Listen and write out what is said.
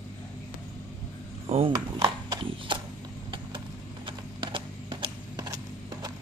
Oh, this.